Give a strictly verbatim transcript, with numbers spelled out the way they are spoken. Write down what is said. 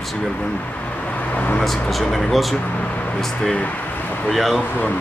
Posible algún, alguna situación de negocio, este, apoyado con